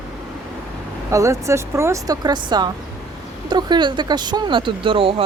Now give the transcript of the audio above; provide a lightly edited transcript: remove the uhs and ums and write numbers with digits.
Але це ж просто краса. Трохи така шумна тут дорога.